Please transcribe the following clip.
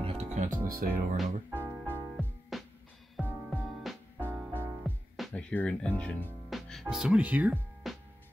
I have to constantly say it over and over. I hear an engine. Is somebody here?